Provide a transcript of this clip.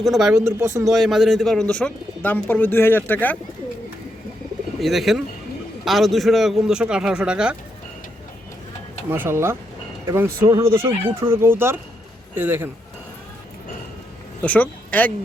কোনো ভাই বন্ধুর পছন্দ হয় মাঝে নিতে পারবেন দর্শক। দাম পড়বে 2000 টাকা। এই দেখেন, আরও 200 টাকা কম দর্শক, 1800 টাকা মাশাল্লাহ। এবং ছোটো ছোটো দর্শক বুট ছোটো কবুতর, এই দেখেন দর্শক, এক।